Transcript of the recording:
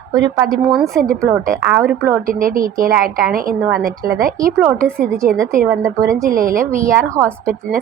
ഒരു 13 cent plot, ആ ഒരു പ്ലോട്ടിന്റെ ഡീറ്റെയിൽ ആയിട്ടാണ് ഇന്ന് വന്നിട്ടുള്ളത്. ഈ പ്ലോട്ട് സ്ഥിതി ചെയ്യുന്നത് തിരുവനന്തപുരം ജില്ലയിലെ VR ഹോസ്പിറ്റലിന്.